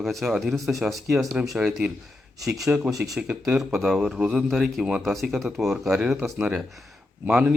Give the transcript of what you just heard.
विभागाच्या अधीनस्थ शासकीय आश्रमशाळेतील शिक्षक व शिक्षकेतर पदावर रोजंदारी किंवा तासिका तत्वावर कार्यरत असणाऱ्या माननीय.